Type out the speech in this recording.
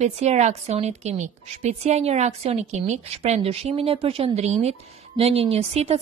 Shpejtësia e reaksionit kimik. Shpejtësia e një reaksioni kimik shpreh ndryshimin e përqendrimit në një njësi të.